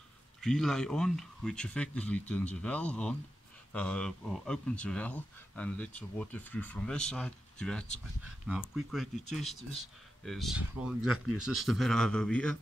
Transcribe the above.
relay on, which effectively turns a valve on, or opens a valve and lets the water through from this side to that side. Now, a quick way to test this is, well, exactly a system that I have over here.